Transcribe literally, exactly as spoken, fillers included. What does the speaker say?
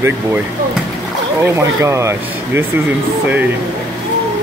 Big boy. Oh my gosh, this is insane.